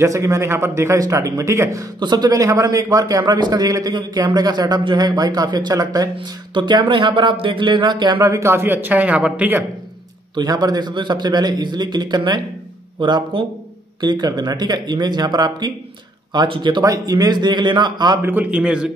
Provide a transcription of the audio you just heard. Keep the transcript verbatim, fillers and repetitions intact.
जैसे कि मैंने यहाँ पर देखा स्टार्टिंग में, ठीक है। तो सबसे पहले यहाँ पर हम एक बार कैमरा भी इसका देख लेते हैं, क्योंकि कैमरे का सेटअप जो है भाई काफी अच्छा लगता है। तो कैमरा यहाँ पर आप देख लेना, कैमरा भी काफी अच्छा है यहाँ पर, ठीक है। तो यहाँ पर देख सकते हो, सबसे पहले इजिली क्लिक करना है और आपको क्लिक कर देना है, ठीक है। इमेज यहाँ पर आपकी आ चुकी है। तो भाई इमेज देख लेना आप, बिल्कुल इमेज।